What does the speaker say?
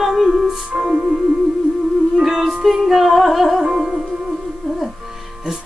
Some girls think as.